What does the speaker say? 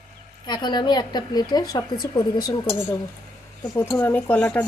এখন আমি একটা প্লেটে সব কিছু পরিবেশন করে দেবো। তো প্রথমে আমি কলাটা।